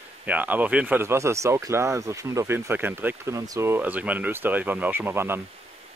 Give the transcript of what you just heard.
Ja, aber auf jeden Fall, das Wasser ist sauklar, also schwimmt auf jeden Fall kein Dreck drin und so. Also ich meine, in Österreich waren wir auch schon mal wandern.